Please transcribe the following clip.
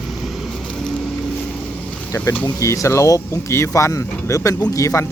จะเป็นบุ้งกี slope บุ้งกีฟัน หรือเป็นบุ้งกีฟัน